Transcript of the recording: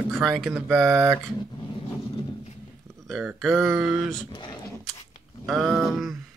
Crank in the back. There it goes.